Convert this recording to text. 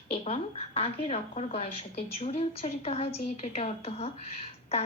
এবং আগের অক্ষর গয়ের সাথে জুড়ে উচ্চারিত হয়, যেহেতু এটা অর্ধ হ, তাই।